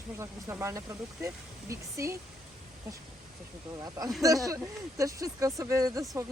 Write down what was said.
Można kupić normalne produkty. Big C, też coś mi tu lata. Też wszystko sobie dosłownie.